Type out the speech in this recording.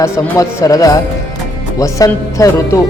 ಸಂವತ್ಸರದ ವಸಂತ ಋತು.